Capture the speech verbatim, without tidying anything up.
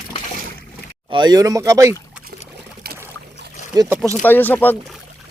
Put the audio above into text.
Ayaw naman kabay. Yun, tapos na tayo sa pag.